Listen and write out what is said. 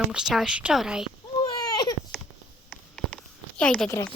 Chciałaś wczoraj. Ja idę grać.